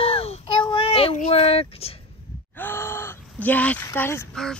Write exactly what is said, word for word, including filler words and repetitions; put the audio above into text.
It worked. It worked. Yes, that is perfect.